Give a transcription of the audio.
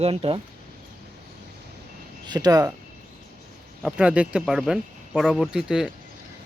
বাগানটা সেটা আপনারা দেখতে পারবেন পরবর্তীতে।